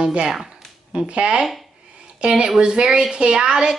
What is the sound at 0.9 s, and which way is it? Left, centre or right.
Speech, right.